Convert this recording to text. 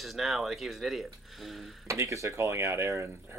now, like he was an idiot. Mikasa calling out Eren.